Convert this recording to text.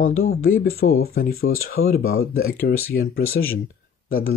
Although way before when he first heard about the accuracy and precision that the